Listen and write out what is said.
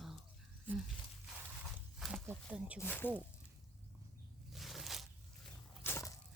แล้วก็ต้นชมพู่